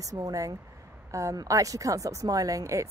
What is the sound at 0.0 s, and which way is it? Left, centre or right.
Speech, right.